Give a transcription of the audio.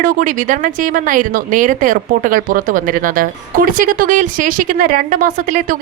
കൂടി വിതരണം ചെയ്യുമെന്നായിരുന്നു നേരത്തെ റിപ്പോർട്ടുകൾ പുറത്തു വന്നിരുന്നത്. കുടിശ്ശിക തുകയിൽ ശേഷിക്കുന്ന 2 മാസത്തിലെ തുക.